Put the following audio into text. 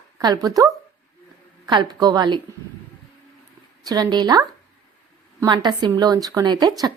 కలుపుతూ కలుపుకోవాలి. చూడండి, ఇలా మంట సిమ్లో ఉంచుకొని అయితే.